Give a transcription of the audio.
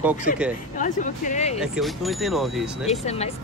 Qual que você quer? Eu acho que eu vou querer esse. É que é 8,99 esse, né? Esse é mais